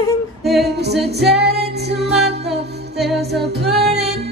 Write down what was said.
There's a dead end to my love, there's a burning.